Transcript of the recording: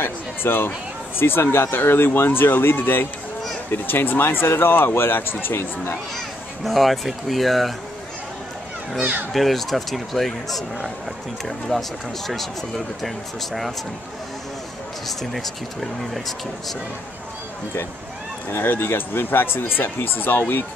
So, CSUN got the early 1-0 lead today. Did it change the mindset at all, or what actually changed in that? No, I think we, Baylor's a tough team to play against. And I think we lost our concentration for a little bit there in the first half and just didn't execute the way we needed to execute. So. Okay. And I heard that you guys have been practicing the set pieces all week.